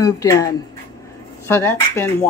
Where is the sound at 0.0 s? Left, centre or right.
Centre.